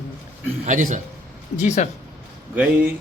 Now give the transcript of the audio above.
હાજી સર. જી સર. ગઈ.